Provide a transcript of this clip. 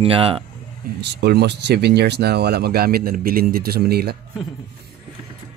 Nga almost 7 years na wala magamit na nabilin dito sa Manila.